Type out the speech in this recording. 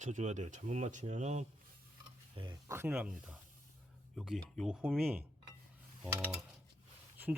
맞춰줘야 돼요. 잘못 맞추면은 예, 큰일 납니다. 여기 요 홈이.